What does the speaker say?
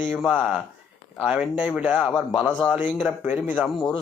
தெரியுமா? என்னை விட அவர் பலசாலிங்கிற பெருமிதம் ஒரு